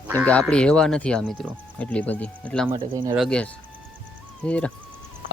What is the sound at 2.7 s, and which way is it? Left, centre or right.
Speech, centre.